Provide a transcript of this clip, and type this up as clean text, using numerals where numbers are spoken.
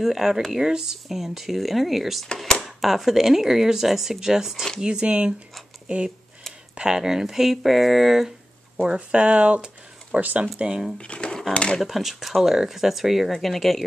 Outer ears and two inner ears. For the inner ears, I suggest using a pattern paper or a felt or something with a punch of color, because that's where you're going to get your